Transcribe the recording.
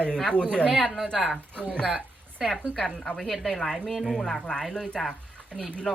หาปูแทนเนาะจ้ะปูกะแซ่บคือกันเอาไปเฮ็ดได้หลายเมนูหลากหลายเลยจ้ะอันนี้พี่